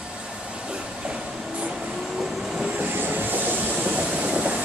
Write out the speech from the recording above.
(no speech)